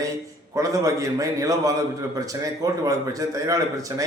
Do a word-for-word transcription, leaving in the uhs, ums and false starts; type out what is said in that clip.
குழந்தை பாக்கியன்மை, நிலம் வாங்க விட்டுற பிரச்சனை, கோர்ட்டு வழக்கு பிரச்சனை, தைராய்டு பிரச்சனை.